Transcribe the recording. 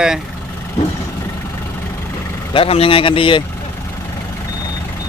แล้วทำยังไงกันดี